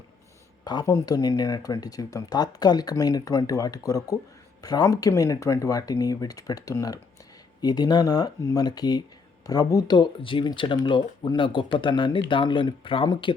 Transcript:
పాపంతో నిండినటువంటి జీవితం, తాత్కాలికమైనటువంటి వాటి కొరకు ప్రాముఖ్యమైనటువంటి వాటిని విడిచిపెడుతున్నారు. ఈ దినాన మనకి ప్రభుతో జీవించడంలో ఉన్న గొప్పతనాన్ని, దానిలోని ప్రాముఖ్యత.